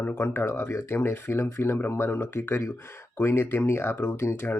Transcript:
કંટાળો આવ્યો. તેમણે ફિલ્મ ફિલ્મ રમવાનું નક્કી કર્યું. કોઈને તેમની આ પ્રવૃત્તિની જાણ.